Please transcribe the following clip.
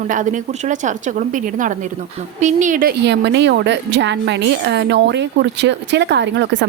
അതിനെക്കുറിച്ചുള്ള ചർച്ചകളും പിന്നീട് നടന്നിരുന്നു. പിന്നീട് യമുനയോട് ജാൻമണി നോറയെക്കുറിച്ച് ചില കാര്യങ്ങളൊക്കെ.